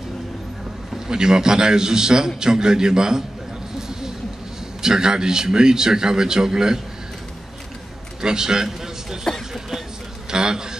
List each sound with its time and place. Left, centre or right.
0.9 s a man's voice: right
4.8 s a man's voice: right
8.2 s a man's voice: right
10.3 s a sound: right